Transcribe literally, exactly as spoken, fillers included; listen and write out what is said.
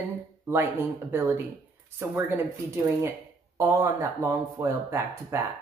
Lightning ability. So we're gonna be doing it all on that long foil back to back.